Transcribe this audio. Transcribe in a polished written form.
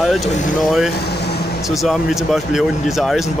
Alt und neu zusammen, wie zum Beispiel hier unten diese Eisenbahn.